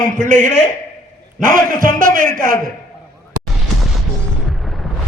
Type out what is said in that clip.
பிள்ளைகளே, நமக்கு சொந்தம் இருக்காது.